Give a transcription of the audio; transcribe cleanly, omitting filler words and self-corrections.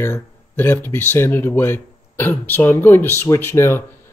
That have to be sanded away. So I'm going to switch now.